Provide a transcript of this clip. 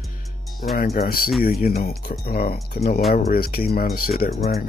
Ryan Garcia, you know, Canelo Alvarez came out and said that Ryan